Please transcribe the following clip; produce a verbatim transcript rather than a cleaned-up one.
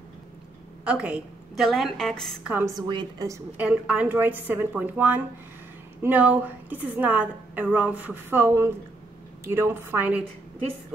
Okay, the LamX comes with Android seven point one. No, this is not a ROM for phone. You don't find it. This